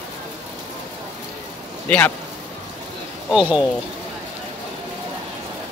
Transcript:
นี่ครับ โอ้โห